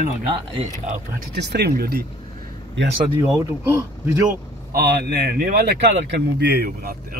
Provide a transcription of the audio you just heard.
Eno ga, a pratite stream, ljudi. Ja sad i u autu, oh, vidio, a ne, nije valjda kadar kad mu ubijeju, brate.